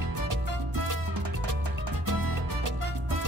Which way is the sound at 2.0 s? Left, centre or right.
Right.